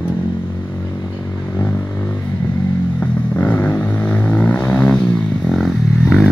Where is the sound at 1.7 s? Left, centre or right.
Left.